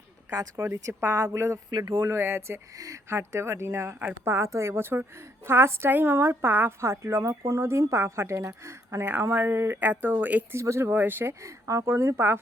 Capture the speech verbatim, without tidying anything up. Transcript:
কাজ করে দিচ্ছে। পাগুলো তো ফুলে ঢোল হয়ে আছে, হাঁটতে পারি না। আর পা তো এবছর ফার্স্ট টাইম আমার পা ফাটলো, আমার কোনো দিন পা ফাটে না, মানে আমার এত একত্রিশ বছর বয়সে আমার কোনো দিন পা।